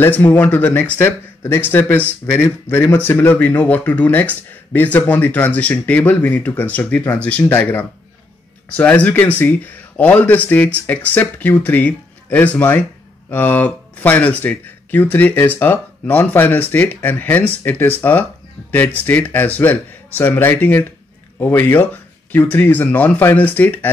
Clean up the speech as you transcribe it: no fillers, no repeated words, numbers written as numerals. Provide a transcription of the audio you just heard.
Let's move on to the next step. The next step is very, very much similar. We know what to do next. Based upon the transition table, we need to construct the transition diagram. So as you can see, all the states except Q3 is my final state. Q3 is a non-final state and hence it is a dead state as well. So I'm writing it over here. Q3 is a non-final state.